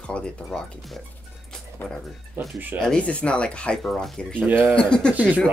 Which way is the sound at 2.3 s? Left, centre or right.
Right.